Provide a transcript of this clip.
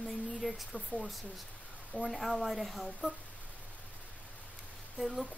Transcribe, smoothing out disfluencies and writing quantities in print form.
They need extra forces or an ally to help. They look